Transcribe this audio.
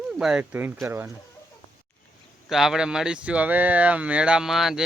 Bike ધોઈને કરવાનું. તો આપણે મળીશું હવે મેળામાં. જે.